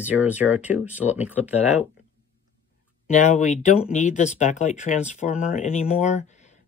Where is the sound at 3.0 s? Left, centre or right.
Left.